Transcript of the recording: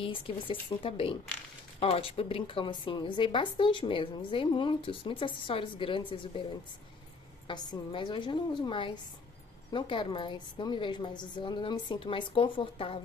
Que você se sinta bem. Ó, tipo brincão assim, usei bastante mesmo, usei muitos, muitos acessórios grandes, exuberantes, assim, mas hoje eu não uso mais, não quero mais, não me vejo mais usando, não me sinto mais confortável.